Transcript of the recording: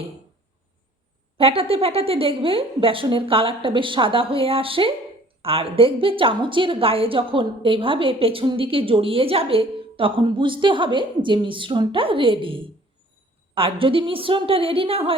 ফেটাতে ফেটাতে দেখবে বেসনের কালারটা বেশ সাদা হয়ে আসে। আর দেখবে চামচের গায়ে যখন এইভাবে পেছন দিকে জড়িয়ে যাবে তখন বুঝতে হবে যে মিশ্রণটা রেডি। আর যদি মিশ্রণটা রেডি না হয়।